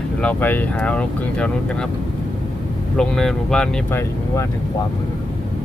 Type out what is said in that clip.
เดี๋ยวเราไปหาโรงกลึงแถวนู้นกันครับ ลงเนินหมู่บ้านนี้ไปอีกหมู่บ้านหนึ่งขวามือ